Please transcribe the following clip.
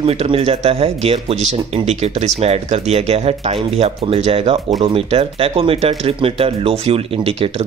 metre मिल जाता है, gear position indicator इसमें ऐड कर दिया गया है, टाइम भी आपको मिल जाएगा, odometer, tachometer, trip meter, low fuel indicator,